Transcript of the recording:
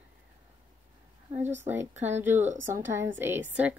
I just like kind of do sometimes a circle.